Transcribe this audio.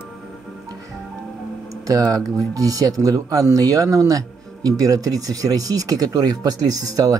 Так, в 10 году Анна Иоанновна, императрица Всероссийская, которая впоследствии стала